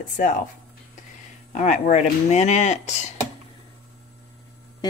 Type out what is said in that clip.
Itself. All right, we're at a minute.